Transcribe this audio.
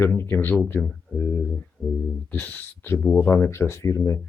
Zbiornikiem żółtym dystrybuowany przez firmy.